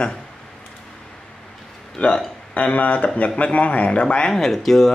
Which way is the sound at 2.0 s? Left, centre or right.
Left.